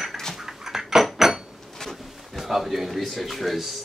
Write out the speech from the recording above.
He's probably doing research for his